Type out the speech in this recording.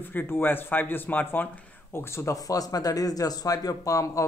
52s 5G smartphone. Okay, so the first method is just swipe your palm.